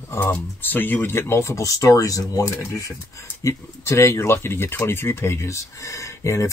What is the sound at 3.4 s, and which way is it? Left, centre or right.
Speech, left.